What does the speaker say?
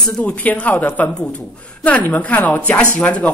度偏好的分布图。那你们看哦，甲喜欢这个。